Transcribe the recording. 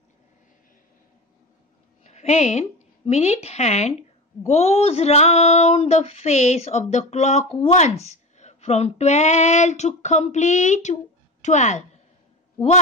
When minute hand goes round the face of the clock once, from 12 to complete 12.